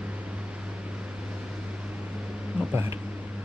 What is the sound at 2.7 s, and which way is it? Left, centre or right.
Speech, right.